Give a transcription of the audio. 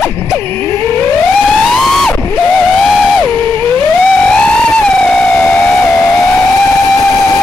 (no speech)